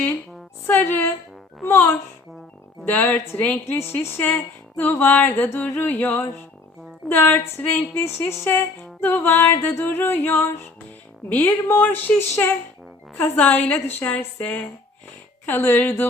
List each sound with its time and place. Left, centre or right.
0.7 s speech: left
13.1 s speech: left